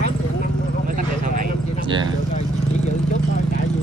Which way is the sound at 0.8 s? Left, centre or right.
Centre.